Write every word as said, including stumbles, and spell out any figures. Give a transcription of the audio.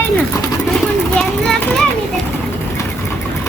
না, তখন জ্যাম লাগলে আমি।